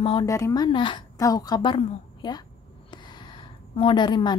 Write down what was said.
Mau dari mana tahu kabarmu ya? Mau dari mana?